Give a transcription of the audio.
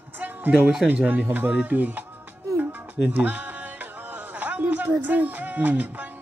Ndawo ehla njani ihamba letulu? Lendiza. Libhaloni.